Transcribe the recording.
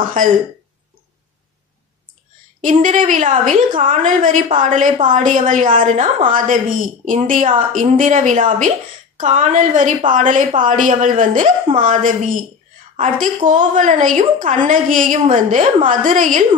மகள். இந்திர விழாவில் கானல் வரி பாடலை பாடியவள் யாருன்னா மாதவி. இந்திர விழாவில் கானல் வரி பாடலை பாடியவள் வந்து மாதவி. அடுத்து கோவலனையும் கண்ணகியையும் வந்து மதுரையில்